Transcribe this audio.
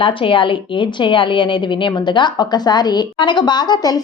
ఎలా చేయాలి, ఏం చేయాలి అనేది వినే ముందుగా ఒకసారి మనకు బాగా తెలిసి.